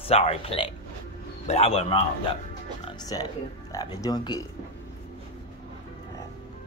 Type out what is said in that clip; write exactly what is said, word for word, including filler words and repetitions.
Sorry play. But I wasn't wrong, though. I'm saying. Okay. I've been doing good.